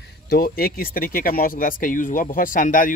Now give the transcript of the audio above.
तो एक इस तरीके का मॉस ग्रास का यूज़ हुआ, बहुत शानदार।